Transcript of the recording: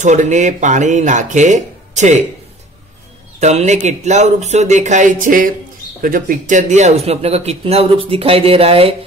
છોડને પાણી નાખે છે. તમને કેટલા વૃક્ષો દેખાય છે? तो जो पिक्चर दिया है उसमें अपने को कितना वृक्ष दिखाई दे रहा है?